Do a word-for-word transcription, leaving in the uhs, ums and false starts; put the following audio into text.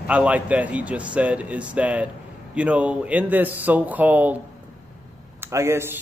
I like that he just said is that, you know, in this so-called, I guess